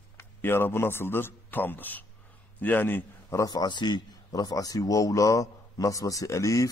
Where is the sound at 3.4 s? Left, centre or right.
Left.